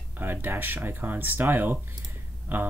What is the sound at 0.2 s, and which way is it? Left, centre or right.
Speech, right.